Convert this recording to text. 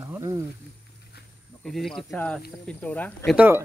Ididikit sa pintura. Ito.